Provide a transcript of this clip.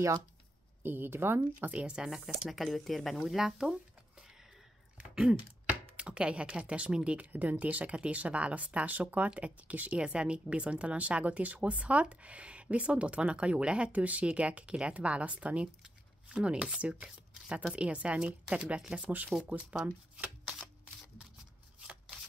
Így van, az érzelmek lesznek előtérben, úgy látom. A kelyhek hetes mindig döntéseket és a választásokat, egy kis érzelmi bizonytalanságot is hozhat, viszont ott vannak a jó lehetőségek, ki lehet választani. No nézzük, tehát az érzelmi terület lesz most fókuszban.